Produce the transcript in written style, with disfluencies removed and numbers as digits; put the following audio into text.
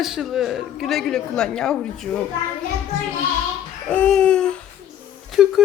Anlaşılır. Güle güle kullan yavrucuğum. Ah, çok.